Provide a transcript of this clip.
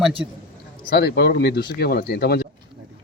మంచిది. సార్, ఇప్పటివరకు మీ దృష్టికి ఏమైనా వచ్చి ఎంతమంది?